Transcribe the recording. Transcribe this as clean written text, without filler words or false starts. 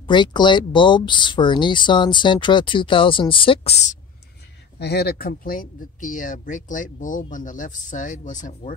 Brake light bulbs for Nissan Sentra 2006. I had a complaint that the brake light bulb on the left side wasn't working.